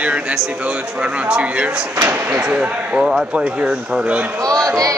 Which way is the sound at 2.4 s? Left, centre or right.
Centre.